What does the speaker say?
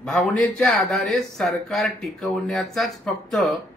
भावनेच्या आधारे सरकार टिकवण्याचाच फक्त.